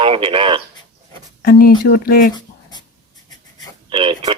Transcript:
สินะ อันนี้ชุดเล็ก เออชุด